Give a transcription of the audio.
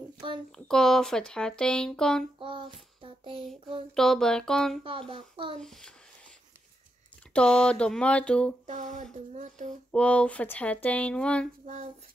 قن. قاف فتحتين قن. قاف فتحتين قن. طبقا. طبقا. طا ضمة. طا ضمة. واو فتحتين ون. واو.